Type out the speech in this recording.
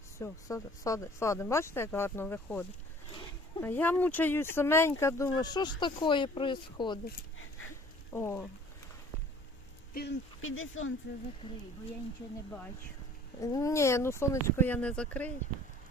Все, садимо. Бачите, як гарно виходить. А я мучаюсь саменька, думаю, що ж таке происходит? О. Піди сонце закрий, бо я нічого не бачу. Ні, ну сонечко я не закрию.